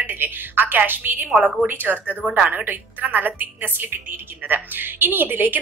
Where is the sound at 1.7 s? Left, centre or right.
Right.